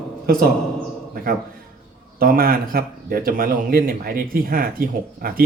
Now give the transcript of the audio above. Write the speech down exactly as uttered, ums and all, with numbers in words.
ทดสอบนะครับ ต่อมานะครับ เดี๋ยวจะมาลองเล่นในหมายเลขที่ ห้า ที่หกอ่ะที่